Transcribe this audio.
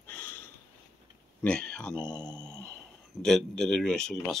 ね、出れるようにしておきます。